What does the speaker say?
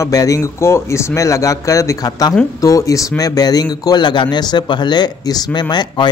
Bearing को इसमें लगाकर दिखाता हूं। तो इसमें बेरिंग को लगाने से पहले इसमें मैं